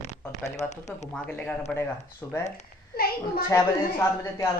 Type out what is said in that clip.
और पहली बात तो उसको घुमा के लेकर आना पड़ेगा सुबह। नहीं, घुमा 6 बजे 7 बजे तैयार।